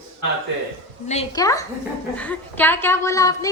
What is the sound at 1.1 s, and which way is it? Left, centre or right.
A woman's voice, centre.